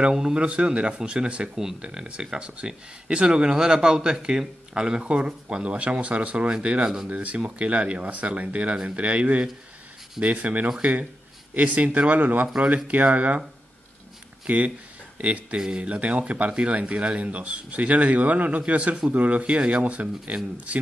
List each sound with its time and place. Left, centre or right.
0.1 s speech: centre
7.1 s speech: right
14.5 s speech: right